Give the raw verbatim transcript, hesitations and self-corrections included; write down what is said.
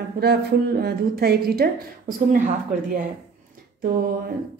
पूरा फुल दूध था एक लीटर, उसको हमने हाफ कर दिया है। तो।